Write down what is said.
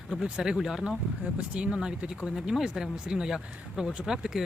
Роблю це регулярно, постійно, навіть тоді, коли не обнімаюся з деревами, все рівно я проводжу практики.